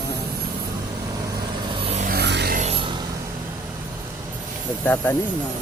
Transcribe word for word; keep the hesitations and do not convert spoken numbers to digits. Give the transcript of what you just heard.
Nagtatanim, no?